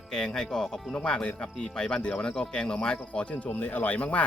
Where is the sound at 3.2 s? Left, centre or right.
Left.